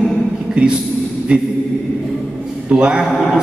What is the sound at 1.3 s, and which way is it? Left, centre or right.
Speech, right.